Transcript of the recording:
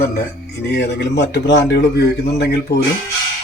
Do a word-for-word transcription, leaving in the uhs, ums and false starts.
തന്നെ ഇനി ഏതെങ്കിലും മറ്റ് ബ്രാൻഡുകൾ ഉപയോഗിക്കുന്നുണ്ടെങ്കിൽ പോലും.